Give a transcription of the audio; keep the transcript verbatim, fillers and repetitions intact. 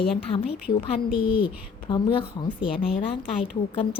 ยังทำให้ผิวพรรณดี เพราะเมื่อของเสียในร่างกายถูกกำ